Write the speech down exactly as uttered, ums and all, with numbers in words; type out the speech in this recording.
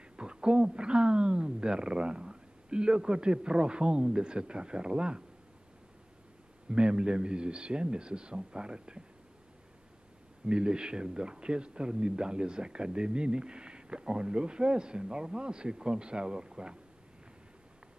Pour comprendre le côté profond de cette affaire-là, même les musiciens ne se sont pas arrêtés. Ni les chefs d'orchestre, ni dans les académies, ni... On le fait, c'est normal, c'est comme ça, alors quoi.